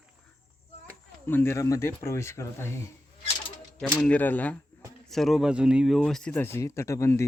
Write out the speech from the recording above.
मंदिरामध्ये प्रवेश करत आहे. या मंदिराला सर्व बाजूनी व्यवस्थित अशी तटबंदी.